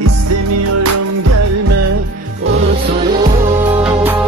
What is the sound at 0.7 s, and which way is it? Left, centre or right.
Music, right.